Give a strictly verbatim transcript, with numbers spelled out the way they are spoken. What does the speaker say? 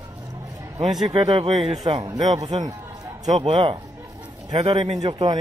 음식 배달부의 일상. 내가 무슨 저 뭐야 배달의 민족도 아니고.